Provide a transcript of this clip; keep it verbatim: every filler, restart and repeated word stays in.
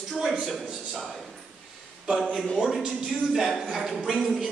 Destroyed civil society. But in order to do that, you have to bring them in.